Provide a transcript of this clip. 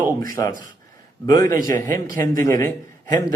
Olmuşlardır. Böylece hem kendileri hem de.